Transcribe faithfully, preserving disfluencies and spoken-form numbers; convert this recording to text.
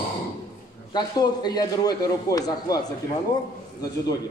Как только я беру этой рукой захват за кимоно, за дзюдоги,